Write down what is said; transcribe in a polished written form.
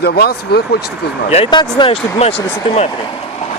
Для вас ви хочете це знати. Я і так знаю, що тут менше 10 метрів.